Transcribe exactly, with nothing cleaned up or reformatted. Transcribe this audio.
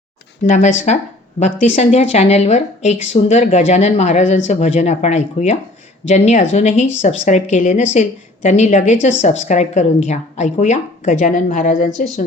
नमस्कार, भक्तिसंध्या चॅनलवर एक सुंदर गजानन महाराजांचं भजन आपण ऐकूया. ज्यांनी अजूनही सबस्क्राईब केले नसेल त्यांनी लगेचच सबस्क्राईब करून घ्या. ऐकूया गजानन महाराजांचे सुंदर.